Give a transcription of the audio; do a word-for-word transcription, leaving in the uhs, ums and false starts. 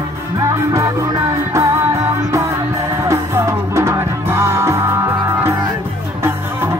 Nambagunan aram bale kau.